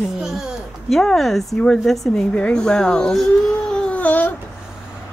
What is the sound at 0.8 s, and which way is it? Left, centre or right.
Speech, centre.